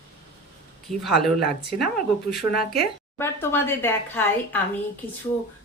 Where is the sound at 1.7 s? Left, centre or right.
Centre.